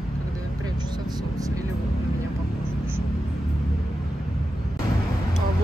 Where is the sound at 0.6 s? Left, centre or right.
Centre.